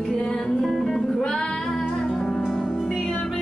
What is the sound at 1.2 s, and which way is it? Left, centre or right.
Music, centre.